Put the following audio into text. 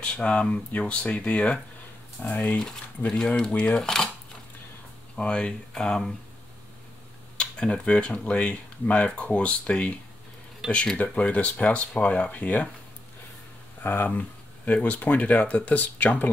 You'll see there a video where I inadvertently may have caused the issue that blew this power supply up here. It was pointed out that this jumper